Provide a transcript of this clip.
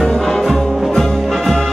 (no speech)